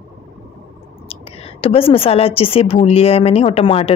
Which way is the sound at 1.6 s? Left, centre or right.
Left.